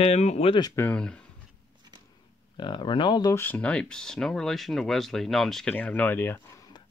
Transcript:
Tim Witherspoon. Renaldo Snipes. No relation to Wesley. No, I'm just kidding. I have no idea.